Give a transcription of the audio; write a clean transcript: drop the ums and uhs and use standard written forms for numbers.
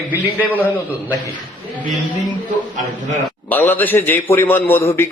বিল্ডিংটাই মনে হয় নতুন নাকি? বিল্ডিং তো আরেকজনের। বাংলাদেশে যে পরিমাণ মধু।